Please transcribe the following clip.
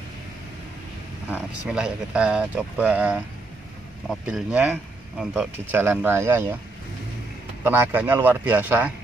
Nah, bismillah ya, kita coba mobilnya untuk di jalan raya ya. Tenaganya luar biasa.